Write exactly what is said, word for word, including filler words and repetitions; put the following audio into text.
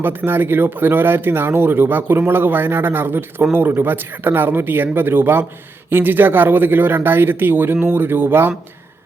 അമ്പത്തിനാല് കിലോ പതിനോരായിരത്തി നാനൂറ് രൂപ. കുരുമുളക് വയനാടൻ അറുന്നൂറ്റി തൊണ്ണൂറ് രൂപ. ചേട്ടൻ അറുന്നൂറ്റി എൺപത് രൂപ. ഇഞ്ചിച്ചാക്ക് അറുപത് കിലോ രണ്ടായിരത്തി ഒരുന്നൂറ് രൂപ.